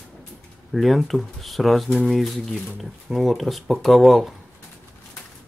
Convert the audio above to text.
ленту с разными изгибами. Ну вот, распаковал.